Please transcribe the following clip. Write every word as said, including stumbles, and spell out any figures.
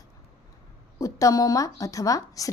ઉત્તમોમાં અથવા.